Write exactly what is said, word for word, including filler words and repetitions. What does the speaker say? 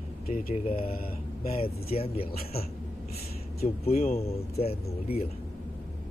这这个麦子煎饼了，就不用再努力了。